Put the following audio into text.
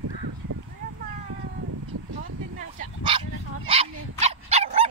あらまあ、変わってんね、あちゃ。変わってんね。